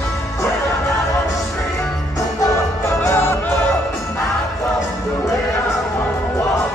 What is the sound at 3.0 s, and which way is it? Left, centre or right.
Music, left.